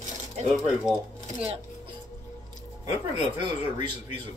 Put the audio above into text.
Those are pretty cool. Yeah. They're pretty good. I think those are Reese's Pieces.